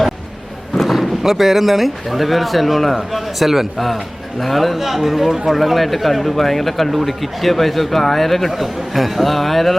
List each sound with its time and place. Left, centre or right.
0.8 s speech: centre